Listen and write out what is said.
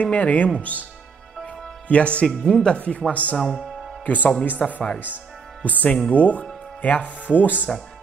Temeremos. E a segunda afirmação que o salmista faz: o Senhor é a força.